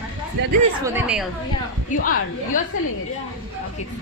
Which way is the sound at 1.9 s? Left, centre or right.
Left.